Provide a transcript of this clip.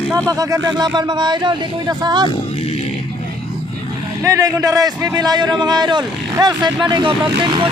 Napakagandang laban, mga idol, di ko inasahan. Leading on the race, Bibi Layo na, mga idol. Elsen Maningo from Team.